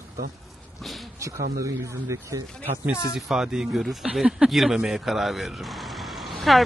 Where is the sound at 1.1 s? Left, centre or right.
Right.